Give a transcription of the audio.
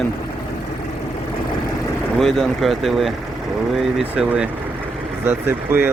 Видонкратили, вивісили, зацепили.